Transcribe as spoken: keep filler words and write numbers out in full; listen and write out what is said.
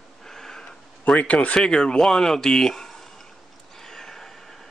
Reconfigured one of the